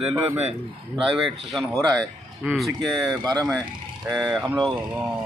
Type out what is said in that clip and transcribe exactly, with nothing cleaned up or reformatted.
Railway में private session हो रहा है, उसी के बारे में ए, हम लोग।